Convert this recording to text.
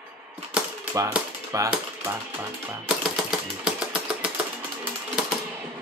Pá, pá, pá, pá, pá.